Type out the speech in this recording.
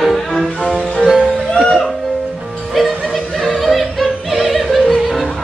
See the pretty girl in that mirror there.